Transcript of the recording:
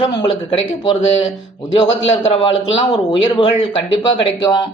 உங்களுக்கு கிடைக்க போகிறது. உத்தியோகத்தில் இருக்கிறவாளுக்கெல்லாம் ஒரு உயர்வுகள் கண்டிப்பாக கிடைக்கும்.